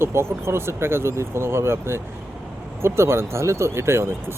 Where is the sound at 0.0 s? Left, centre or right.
Right.